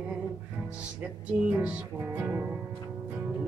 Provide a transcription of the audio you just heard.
Sla dine spor.